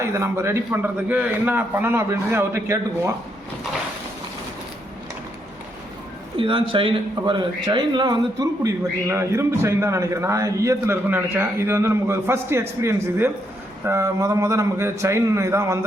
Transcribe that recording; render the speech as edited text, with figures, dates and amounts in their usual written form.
இதை நம்ம ரெடி பண்ணுறதுக்கு என்ன பண்ணணும் அப்படின்றதையும் அவர்கிட்ட கேட்டுக்குவோம். இதுதான் செயின். பாருங்கள், செயின்லாம் வந்து துருப்பிடிக்குது பார்த்தீங்களா? இரும்பு செயின் தான் நினைக்கிறேன். நான் ஈயத்தில் இருக்குன்னு நினச்சேன். இது வந்து நமக்கு ஃபஸ்ட் எக்ஸ்பீரியன்ஸ். இது மொத நமக்கு செயின் இதான்.